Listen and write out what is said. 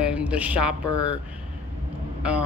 the shopper.